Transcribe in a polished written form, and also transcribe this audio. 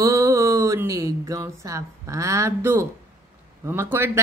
Ô, negão safado. Vamos acordar.